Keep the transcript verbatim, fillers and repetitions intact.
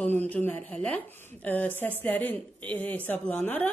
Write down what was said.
Sonuncu mərhələ səslərin hesablanaraq.